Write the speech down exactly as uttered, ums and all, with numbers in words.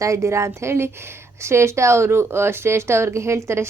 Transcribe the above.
ಇದ್ದೀರಾ ಅಂತ ಹೇಳಿ ಶ್ರೇಷ್ಠ ಅವರು ಶ್ರೇಷ್ಠ ಅವ್ರಿಗೆ ಹೇಳ್ತಾರೆ.